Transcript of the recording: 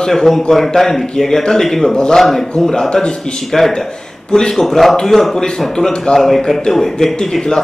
उसे home quarantine भी किया गया था, लेकिन वह बाजार में घूम रहा था, जिसकी शिकायत पुलिस को प्राप्त हुई और पुलिस ने तुरंत कार्रवाई करते हुए व्यक्ति के खिलाफ।